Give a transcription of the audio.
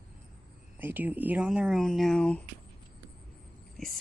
They do eat on their own now. They